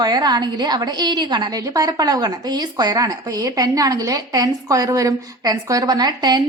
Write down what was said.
Square ആണെങ്കിൽ അവിടെ area കാണാം, അല്ലെങ്കിൽ പരപ്പളവ് കാണാം. അപ്പൊ എ സ്ക്വയർ ആണ്. അപ്പൊ എ 10 ആണെങ്കിൽ 10 സ്ക്വയർ വരും. 10 സ്ക്വയർ പറഞ്ഞാൽ 10.